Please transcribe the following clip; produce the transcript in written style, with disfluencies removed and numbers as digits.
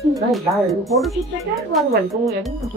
Photo खिच्ने कहाँ गर्नु भनेको?